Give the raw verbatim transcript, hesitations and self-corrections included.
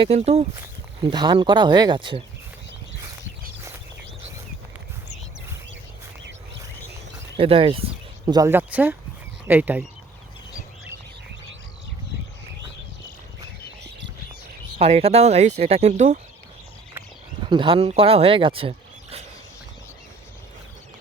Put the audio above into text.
কিন্তু ধান করা হয়ে গেছে। এ গাইস জল যাচ্ছে এইটাই। আর এটা দাও গাইস, এটা কিন্তু ধান করা হয়ে গেছে।